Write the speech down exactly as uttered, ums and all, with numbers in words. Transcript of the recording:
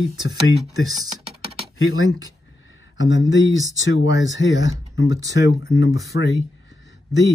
To feed this heatlink, and then these two wires here, number two and number three, these.